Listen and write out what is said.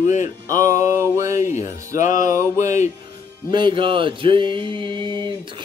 It our way, yes, our way. Make our dreams.